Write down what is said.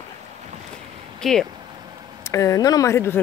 Che non ho mai creduto.